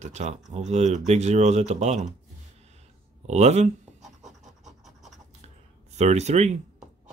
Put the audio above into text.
The top. Hopefully the big zeros at the bottom. 11, 33.